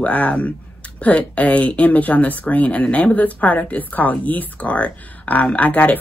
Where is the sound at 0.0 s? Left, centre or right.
Left.